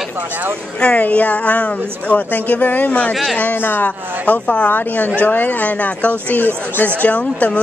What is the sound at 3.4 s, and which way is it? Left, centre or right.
Speech, left.